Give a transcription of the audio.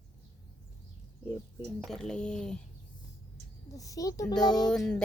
எப்படின்னு தெரியலையே. இந்த சீட்டு. இதோ இந்த.